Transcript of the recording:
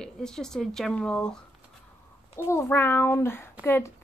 It's just a general all-round good